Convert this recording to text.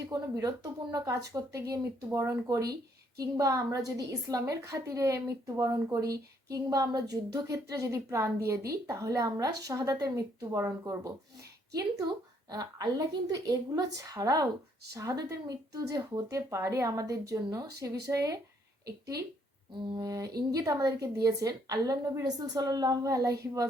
কোনো বীরত্বপূর্ণ কাজ করতে গিয়ে মৃত্যুবরণ করি, কিংবা আমরা যদি ইসলামের খাতিরে মৃত্যুবরণ করি, কিংবা আমরা যুদ্ধক্ষেত্রে যদি প্রাণ দিয়ে দিই, তাহলে আমরা শাহাদাতের মৃত্যুবরণ করব। কিন্তু আল্লাহ কিন্তু এগুলো ছাড়াও শাহাদাতের মৃত্যু যে হতে পারে আমাদের জন্য, সে বিষয়ে একটি ইঙ্গিত আমাদেরকে দিয়েছেন। আল্লাহ নবী রসুল সাল্লাল্লাহু আলাইহি।